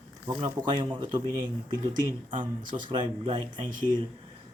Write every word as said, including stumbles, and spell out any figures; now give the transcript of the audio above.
Huwag na po kayong mag-atubiling pindutin ang subscribe, like, and share.